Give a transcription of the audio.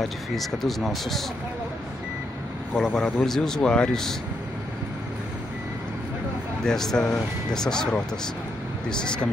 Física dos nossos colaboradores e usuários dessas frotas, desses caminhões.